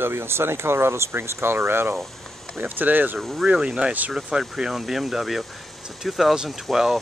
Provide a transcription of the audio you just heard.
In sunny Colorado Springs, Colorado. We have today is a really nice certified pre-owned BMW. It's a 2012.